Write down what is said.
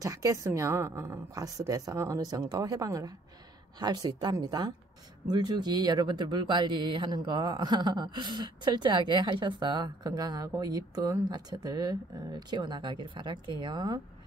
작게 쓰면 과습에서 어느 정도 해방을 할 수 있답니다. 물주기 여러분들 물 관리하는 거 철저하게 하셔서 건강하고 이쁜 화초들 키워나가길 바랄게요.